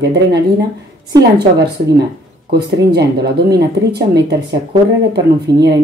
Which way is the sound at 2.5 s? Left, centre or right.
Right.